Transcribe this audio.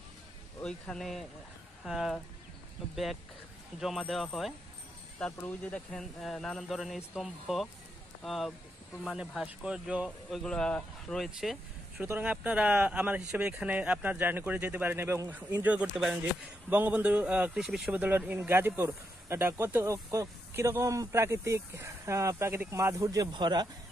ওইখানে ব্যাগ জমা দেওয়া হয়। তারপরে ওই যে দেখেন নানান ধরনের স্তম্ভ, মানে ভাস্কর্য ওইগুলা রয়েছে। সুতরাং আপনারা আমার হিসেবে এখানে আপনার জার্নি করে যেতে পারেন এবং এনজয় করতে পারেন যে বঙ্গবন্ধু কৃষি বিশ্ববিদ্যালয় ইন গাজীপুর এটা কত কীরকম প্রাকৃতিক মাধুর্যে ভরা।